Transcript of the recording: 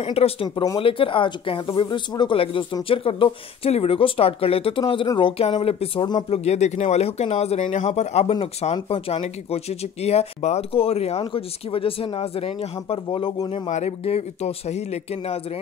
Interesting promo लेकर आ चुके हैं। तो व्यूअर्स, इस वीडियो को लाइक दोस्तों शेयर कर दो। चलिए वीडियो को स्टार्ट कर लेते हैं। तो नाज़रीन, रॉ के आने वाले एपिसोड में आप लोग ये देखने वाले हो कि नाज़रीन यहाँ पर अब नुकसान पहुंचाने की कोशिश की है बाद को और रियान को, जिसकी वजह से नाज़रीन यहाँ पर वो लोग उन्हें मारे गए तो सही, लेकिन नाज़रीन।